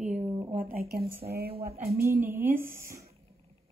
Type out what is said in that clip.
What I can say, what I mean is.